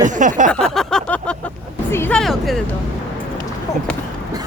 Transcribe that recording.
혹시 이상형이 어떻게 되죠?